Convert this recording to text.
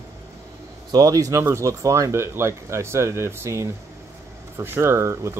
So all these numbers look fine, but like I said, I've seen for sure with the